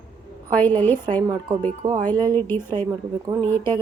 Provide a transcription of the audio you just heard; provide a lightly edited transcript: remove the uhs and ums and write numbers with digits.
ಆಯಿಲಲ್ಲಿ fry ಮಾಡ್ಕೋಬೇಕು. ಆಯಿಲಲ್ಲಿ deep fry ಮಾಡ್ಕೋಬೇಕು ನೀಟಾಗಿ.